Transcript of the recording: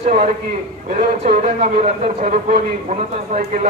వారికి నెరవేర్చే విధంగా మీరందరూ చదువుకొని ఉన్నత స్థాయికి.